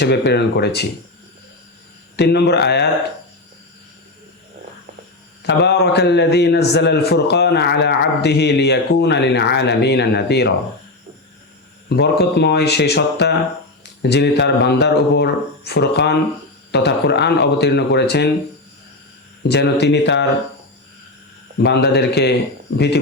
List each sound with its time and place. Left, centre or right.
0.0 s a man's voice: left
2.1 s a man's voice: left
5.4 s a man's voice: left
11.9 s a man's voice: left
19.4 s a man's voice: left
21.6 s a man's voice: left